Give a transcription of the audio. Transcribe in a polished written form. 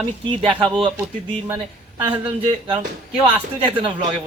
আমি কি দেখাবো প্রতিদিন, মানে আমি ভাবতাম যে, কারণ কেউ আসতেও চাইতো না ব্লগে।